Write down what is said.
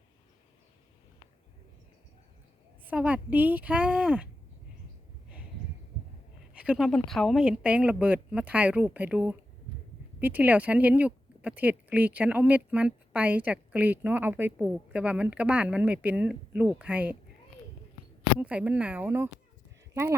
สวัสดีค่ะ ขึ้นมาบนเขามาเห็นแตงระเบิดมาถ่ายรูปให้ดู ปีที่แล้วฉันเห็นอยู่ประเทศกรีก ฉันเอาเม็ดมันไปจากกรีกเนาะเอาไปปลูก แต่ว่ามันก็บ้านมันไม่เป็นลูกให้ สงสัยมันหนาวเนาะ หล